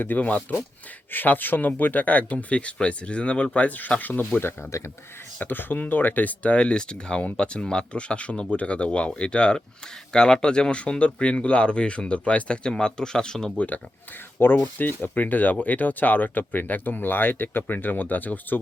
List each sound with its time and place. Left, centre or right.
0.0 s speech: left
5.4 s speech: left; by 13.5 s centre
13.6 s speech: left
14.3 s speech: left